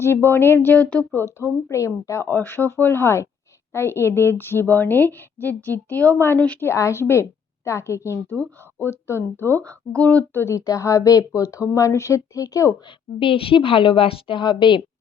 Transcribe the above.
জীবনের যেহেতু প্রথম প্রেমটা অসফল হয়, তাই এদের জীবনে যে দ্বিতীয় মানুষটি আসবে তাকে কিন্তু অত্যন্ত গুরুত্ব দিতে হবে, প্রথম মানুষের থেকেও বেশি ভালোবাসতে হবে।